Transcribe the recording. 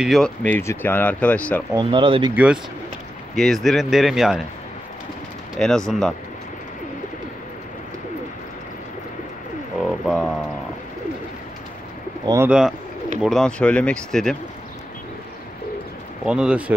Video mevcut yani arkadaşlar. Onlara da bir göz gezdirin derim yani. En azından. Oba. Onu da buradan söylemek istedim. Onu da